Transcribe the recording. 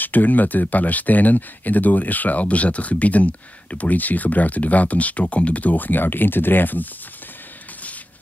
Steun met de Palestijnen in de door Israël bezette gebieden. De politie gebruikte de wapenstok om de betogingen uiteen te drijven.